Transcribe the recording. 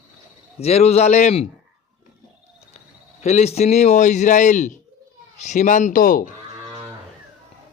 Jerusalem, ফিলিস্তিনি ও Israel সীমান্ত।